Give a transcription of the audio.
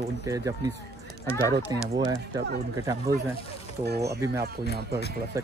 उनके जापानीज़ घर होते हैं वो हैं, उनके टेम्पल्स हैं। तो अभी मैं आपको यहाँ पर थोड़ा सा।